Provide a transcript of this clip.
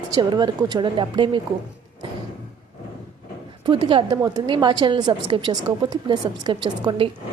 చివరి వరకు చూడండి, అప్పుడే మీకు పూర్తిగా అర్థమవుతుంది. మా ఛానల్ సబ్స్క్రైబ్ చేసుకోకపోతే ఇప్పుడే సబ్స్క్రైబ్ చేసుకోండి.